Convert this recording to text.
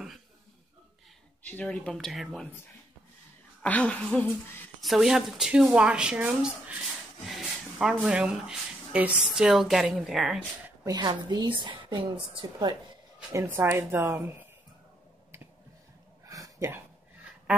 She's already bumped her head once. So we have the two washrooms. Our room is still getting there. We have these things to put inside the, yeah.